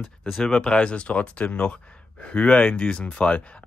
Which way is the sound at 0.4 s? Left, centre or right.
Centre.